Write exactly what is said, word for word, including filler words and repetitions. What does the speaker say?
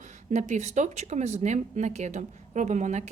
напівстовпчиками з одним накидом. Робимо накид.